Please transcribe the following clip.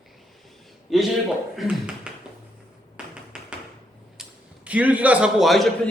예시 1번. 기울기가 4고 y절편이